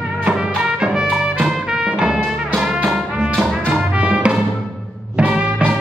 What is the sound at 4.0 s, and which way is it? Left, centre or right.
Music, right.